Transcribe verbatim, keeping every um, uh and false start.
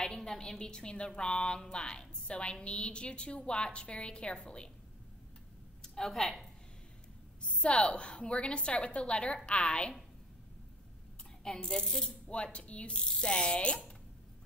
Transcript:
Writing them in between the wrong lines. So I need you to watch very carefully. Okay, so we're gonna start with the letter I, and this is what you say.